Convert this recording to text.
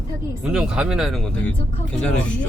운전감이나 이런 건 되게 괜찮으시죠?